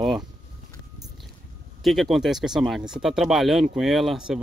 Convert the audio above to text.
Ó, o que que acontece com essa máquina? Você está trabalhando com ela, você